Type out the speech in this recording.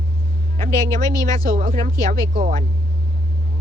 น้ำแดงยังไม่มีมาส่งเอาน้ำเขียวไปก่อน